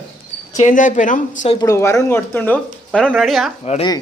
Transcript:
Change అయిపోయినాం. So ఇప్పుడు వరుణ్ కొడుతుండు. వరుణ్ రెడీయా? రెడీ.